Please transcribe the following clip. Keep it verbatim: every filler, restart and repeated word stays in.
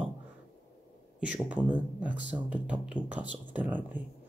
Each opponent exiles the top two cards of their library.